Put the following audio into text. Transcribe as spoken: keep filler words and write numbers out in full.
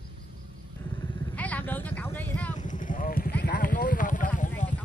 Hãy làm đường cho cậu đi, thấy không? Thấy cậu không nói.